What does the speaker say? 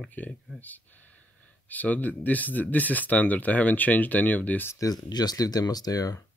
Okay, guys. So this is standard. I haven't changed any of this. Just leave them as they are.